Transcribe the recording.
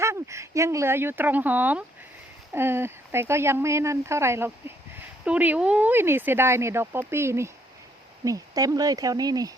ยังเหลืออยู่ตรงหอม เออ แต่ก็ยังไม่นั่นเท่าไหร่หรอก ดูดิอุ้ยนี่เสียดายนี่ดอกป๊อปปี้นี่ นี่เต็มเลยแถวนี้นี่